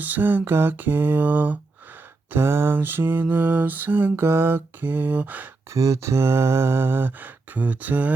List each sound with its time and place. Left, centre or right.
0.0 s mantra: right
2.3 s mantra: right
5.7 s a sound: right